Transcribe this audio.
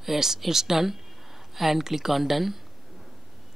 Yes, it's done, and click on done.